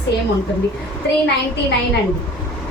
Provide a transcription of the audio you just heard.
Same ఉంటుంది. 399 అండి.